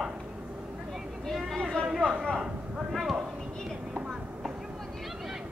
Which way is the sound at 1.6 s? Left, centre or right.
Centre.